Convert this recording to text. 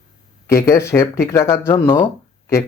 কেকের শেপ ঠিক রাখার জন্য কেক।